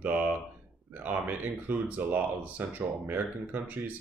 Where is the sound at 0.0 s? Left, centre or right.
Right.